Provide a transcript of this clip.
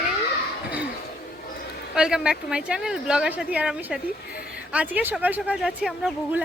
Welcome back to my channel blogger Sathi আর আমি সাথী। আজকে সকাল সকাল যাচ্ছি আমরা বগুলা।